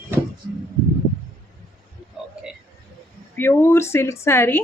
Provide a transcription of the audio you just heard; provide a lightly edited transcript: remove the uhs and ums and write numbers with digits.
Okay, pure silk sari.